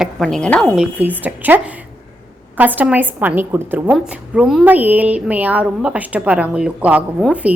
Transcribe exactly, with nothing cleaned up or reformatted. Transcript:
பண்ணிங்கன்னா உங்களுக்கு fees structure customise பண்ணி கொடுத்துருவோம். ரொம்ப ஏழ்மையாக ரொம்ப கஷ்டப்படுறவங்களுக்காகவும் ஃபீஸ்.